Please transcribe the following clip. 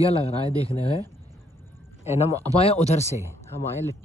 लग रहा है देखने में। एंड हम आए उधर से, हम आए।